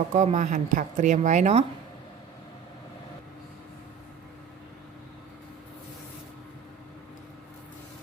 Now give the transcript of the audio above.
ก็มาหั่นผักเตรียมไว้เนาะ